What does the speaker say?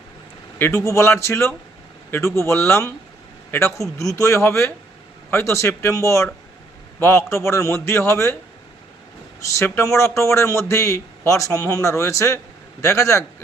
এটুকু বলার ছিল, এটুকু বললাম। এটা খুব দ্রুতই হবে, হয়তো সেপ্টেম্বর বা অক্টোবরের মধ্যেই হবে। সেপ্টেম্বর অক্টোবরের মধ্যেই হওয়ার সম্ভাবনা রয়েছে। দেখা যাক।